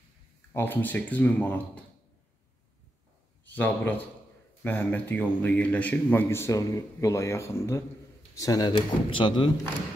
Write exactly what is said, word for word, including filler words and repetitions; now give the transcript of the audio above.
altmış səkkiz min manatdır. Zabrat Məhəmmədli yolunda yerləşir. Magistral yola yaxındır. Sənədi kupçadır.